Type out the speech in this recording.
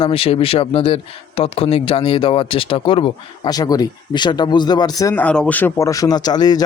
আমি সেই বিষয়ে আপনাদের তাৎক্ষণিক জানিয়ে দেওয়ার চেষ্টা করব। আশা করি বিষয়টা বুঝতে পারছেন। আর অবশ্যই পড়াশোনা চালিয়ে।